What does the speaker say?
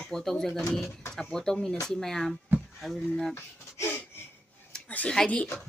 ꯁꯞꯄꯣꯔꯠ ꯇꯧꯖꯒꯅꯤ, ꯁꯞꯄꯣꯔꯠ ꯇꯧꯃꯤꯟꯅꯁꯤ ꯃꯌꯥꯝ꯫ ꯑꯗꯨꯗꯨꯅ ꯍꯥꯏꯗꯤ꯫